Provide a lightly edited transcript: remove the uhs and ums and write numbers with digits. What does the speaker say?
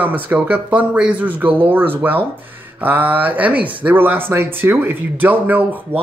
Muskoka. Fundraisers galore as well. Emmys, they were last night too. If you don't know